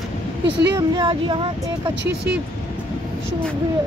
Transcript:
इसलिए हमने आज यहाँ एक अच्छी सी।